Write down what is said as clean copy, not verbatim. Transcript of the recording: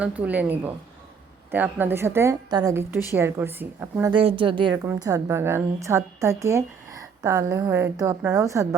তুলে নিব। তাই আপনাদের সাথে তার আগে একটু শেয়ার করছি। আপনাদের যদি এরকম ছাদ বাগান, ছাদ থাকে তাহলে হয়তো আপনারাও ছাদ।